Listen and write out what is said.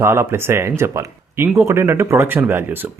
చాలా ప్లస్ అయ్యాయని చెప్పాలి. ఇంకొకటి ఏంటంటే ప్రొడక్షన్ వాల్యూస్.